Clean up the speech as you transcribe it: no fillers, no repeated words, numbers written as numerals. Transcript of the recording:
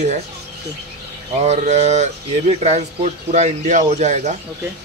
है। और ये भी ट्रांसपोर्ट पूरा इंडिया हो जाएगा। ओके।